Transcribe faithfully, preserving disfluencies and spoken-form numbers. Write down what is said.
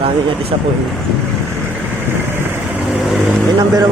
Marami na disappoint. Yung number.